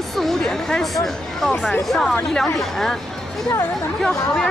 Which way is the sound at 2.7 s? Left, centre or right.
Centre.